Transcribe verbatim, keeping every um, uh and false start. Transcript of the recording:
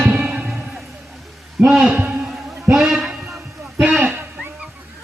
Ngap, tek, tek.